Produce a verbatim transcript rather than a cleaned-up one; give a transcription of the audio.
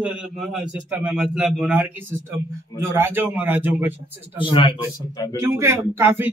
System है, मतलब monarchy system, जो राजाओं महाराजाओं का सिस्टम है। शायद हो सकता है, बिल्कुल। क्योंकि काफी।